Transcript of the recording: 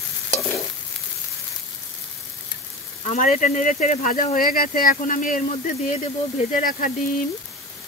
আমার এটা নেড়ে চেড়ে ভাজা হয়ে গেছে। এখন আমি এর মধ্যে দিয়ে দেব ভেজে রাখা ডিম।